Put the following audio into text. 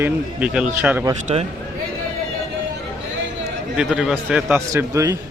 বিকেল 5:30টায়। দ্বিতীয়টি বাজছে তাসরিফ 2।